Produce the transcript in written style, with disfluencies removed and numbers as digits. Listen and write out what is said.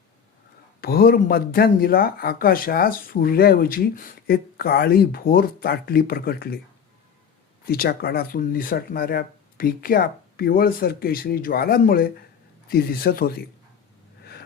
भर मध्यान्नीला आकाशात सूर्याऐवजी एक काळी भोर ताटली प्रकटली. तिच्या कडातून निसटणाऱ्या फिक्या पिवळसर केशरी ज्वालांमुळे ती दिसत होती.